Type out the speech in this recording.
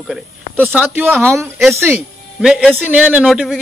करें। तो साथियों, मैं ऐसी नया नया नोटिफिकेशन।